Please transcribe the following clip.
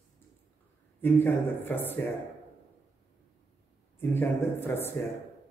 Inhale the fresh air. Inhale the fresh air.